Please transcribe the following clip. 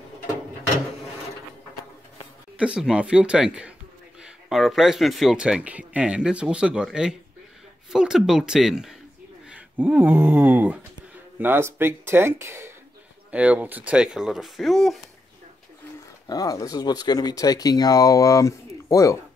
This is my fuel tank, my replacement fuel tank, and it's also got a filter built in. Ooh, nice big tank, able to take a lot of fuel. This is what's going to be taking our oil.